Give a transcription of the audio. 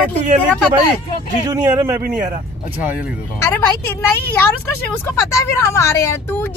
तू ये लिख के भाई, जीजू नहीं आ रहा, मैं भी नहीं आ रहा। अच्छा ये लिख देता हूँ। अरे भाई नहीं यार, उसको पता है फिर हम आ रहे हैं। तू।